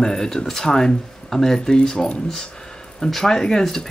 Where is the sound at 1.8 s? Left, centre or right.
Left.